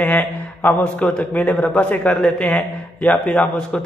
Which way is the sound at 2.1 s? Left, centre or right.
Centre.